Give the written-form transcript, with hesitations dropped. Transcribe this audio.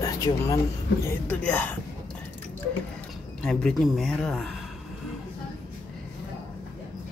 Cuman ya itu dia, hybridnya merah.